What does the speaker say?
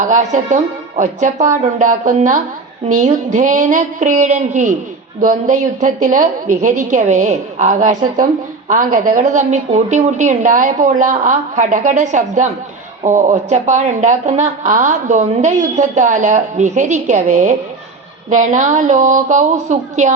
ആകാശത്തും ഒച്ചപ്പാടുണ്ടാക്കുന്ന നിയുദ്ധേന ക്രീഡൻ he ദ്വന്ദ്വയുദ്ധത്തില് വിഹരിക്കവേ. ആകാശത്തും ആ ഗദകൾ തമ്മിൽ കൂട്ടിമുട്ടി ഉണ്ടായപ്പോൾ ഉള്ള ആ ഘടഘട ശബ്ദം, ഒച്ചപ്പാടുണ്ടാക്കുന്ന ആ ദ്വന്ദ്വയുദ്ധത്താല് വിഹരിക്കവേ. രണാലോകൗസുക്യ.